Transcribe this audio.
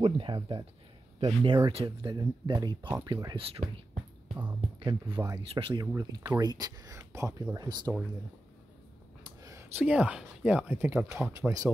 Wouldn't have the narrative that a popular history can provide, especially a really great popular historian. So yeah, I think I've talked myself.